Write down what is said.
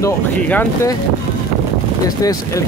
Gigante. Este es el